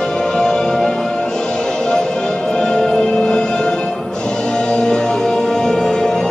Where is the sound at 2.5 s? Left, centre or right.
Centre.